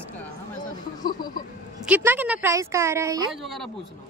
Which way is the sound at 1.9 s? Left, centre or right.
Centre.